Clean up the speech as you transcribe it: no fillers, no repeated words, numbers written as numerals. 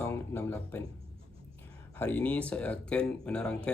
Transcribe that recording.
68. Hari ini saya akan menerangkan.